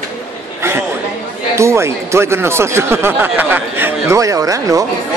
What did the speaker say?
Tú vas con nosotros. No vaya ahora, ¿no?